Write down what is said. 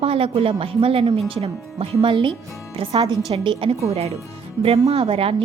పాలకుల మహిమలను మించిన మహిమల్ని ప్రసాదించండి అని కోరాడు. బ్రహ్మ ఆ వరాన్ని